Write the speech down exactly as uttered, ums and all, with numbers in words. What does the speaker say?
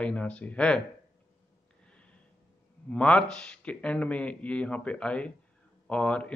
से है। मार्च के एंड में ये यहाँ पे आए और।